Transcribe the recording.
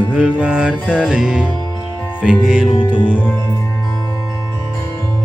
Földvár felé félúton.